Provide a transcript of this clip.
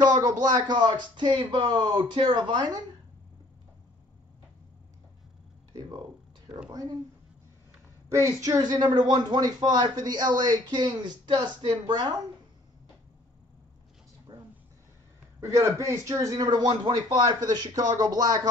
Chicago Blackhawks, Teuvo Teravainen. Teuvo Teravainen. Base jersey number to 125 for the LA Kings, Dustin Brown. We've got a base jersey number to 125 for the Chicago Blackhawks.